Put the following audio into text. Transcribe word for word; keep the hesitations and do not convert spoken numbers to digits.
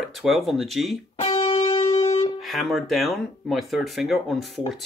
Fret twelve on the G, hammer down my third finger on fourteen.